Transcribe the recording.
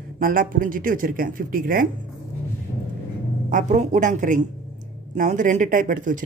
நல்லா புழிஞ்சிட்டு வச்சுருக்கேன், 50 கிராம். அப்புறம் உடாங்கரிங் நான் வந்து ரெண்டு டைப் எடுத்து வச்சுருக்கேன்.